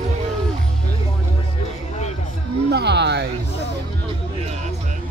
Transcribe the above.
Nice.